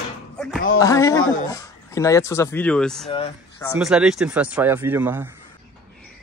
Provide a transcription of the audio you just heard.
Oh, Ah, ja. Genau jetzt, wo es auf Video ist. Ja, das muss leider ich den First Try auf Video machen.